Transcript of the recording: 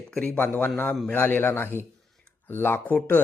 शेतकरी बांधवांना मिळालेला नाही. लाखो टन.